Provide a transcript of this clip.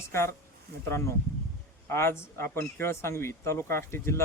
नमस्कार मित्रांनो, आज आपण केळसांगवी, तालुका आष्टी, जिल्हा.